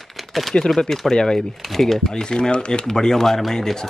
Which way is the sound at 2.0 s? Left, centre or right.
Left.